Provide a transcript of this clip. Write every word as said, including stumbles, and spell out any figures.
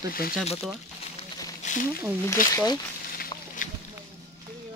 Ito, pansya ba to ah? Hmm, bigas ko eh.